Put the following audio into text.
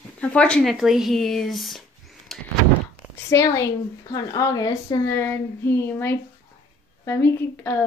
Unfortunately, he's sailing on August, and then he might. Let me.